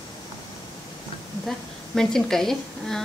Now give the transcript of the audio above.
ಮತ್ತು ಮೆಣಸಿನ್ಕಾಯಿ.